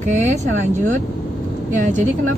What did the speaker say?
Oke, saya lanjut. Ya, jadi kenapa